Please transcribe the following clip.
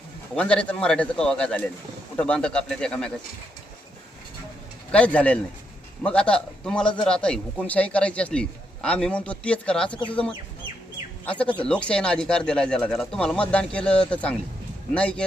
वंजाऱ्याचं आणि मराठ्याचं कवा काय झालेलं नाही? कुठं बांध कापल्यात एकामेकाचे? काहीच झालेलं नाही. मग आता तुम्हाला जर आता हुकुमशाही करायची असली, आम्ही म्हणतो तेच करा, असं कसं जमत? असं कसं? लोकशाहीनं अधिकार दिला ज्याला त्याला. तुम्हाला मतदान केलं तर चांगले, नाही केलं.